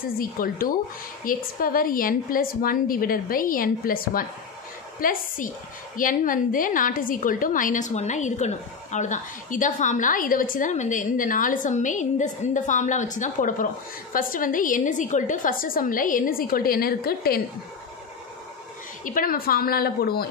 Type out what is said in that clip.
Is equal to x power n plus 1 divided by n plus 1 plus c. N வந்து not is equal to minus 1 இருக்கணும். அவ்வளோதான். இதான் formula. இதை வச்சு தான் நம்ம இந்த நாலு சம்மே இந்த ஃபார்முலா வச்சு தான் போட போகிறோம். ஃபஸ்ட்டு வந்து n is equal to, first சம்மில் n is equal to என்ன இருக்குது? 10. இப்போ நம்ம ஃபார்முலாவில் போடுவோம்.